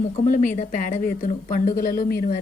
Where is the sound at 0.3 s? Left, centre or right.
Left.